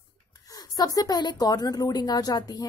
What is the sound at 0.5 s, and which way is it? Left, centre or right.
Speech, left.